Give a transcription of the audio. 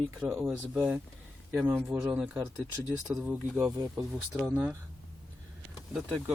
Micro USB. Ja mam włożone karty 32-gigowe po dwóch stronach. Do tego